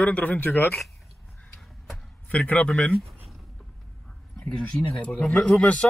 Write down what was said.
450 kall fyrir krabbi minn. Ekki svona sýna hvað ég borgaði. Þú með.